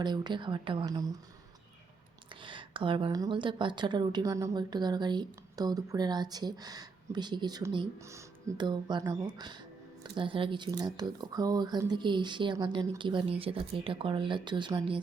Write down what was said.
উঠে খাবারটা বানাবো। খাবার বানানো বলতে 5-6টা রুটি বানাবো, একটু তরকারি তো দুপুরের আছে, বেশি কিছু নেই, তো বানাবো। তো তাছাড়া কিছুই না। তো ওখান থেকে এসে আমার জন্য কী বানিয়েছে তাকে, এটা করলার জুস বানিয়েছে।